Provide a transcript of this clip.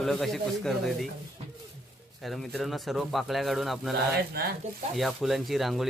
फुलं कशी कुस्करतोय ती. कारण मित्रांनो, सर्व पाकळ्या काढून आपल्याला या फुलांची रांगोळी.